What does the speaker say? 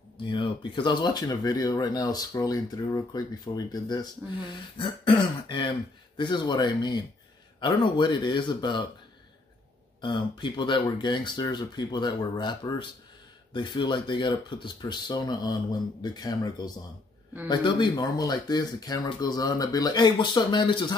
You know, because I was watching a video right now, scrolling through real quick before we did this. And this is what I mean. I don't know what it is about people that were gangsters or people that were rappers. They feel like they got to put this persona on when the camera goes on. Like, they'll be normal like this. The camera goes on. They'll be like, hey, what's up, man? This is